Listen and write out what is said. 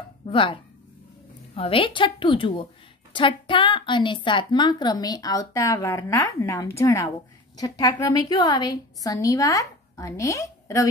વાર. હવે છઠ્ઠું જુઓ. છઠ્ઠા અને સાતમા ક્રમે આવતા વારના નામ જણાવો. છઠ્ઠા ક્રમે કયો આવે? શનિવાર અને રવિ.